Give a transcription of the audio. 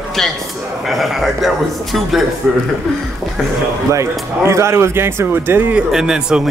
Gangster. Like, that was too gangster. Like, you thought it was gangster with Diddy, and then Celine.